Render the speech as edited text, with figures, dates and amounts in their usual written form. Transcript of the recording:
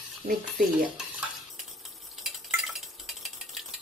Mix ചെയ്യുക.